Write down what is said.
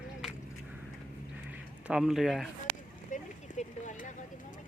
ซ่อมเรือ เป็นสิเป็นดอนแล้วเขาจะมา